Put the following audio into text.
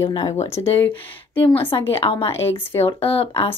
You'll know what to do. Then once I get all my eggs filled up, I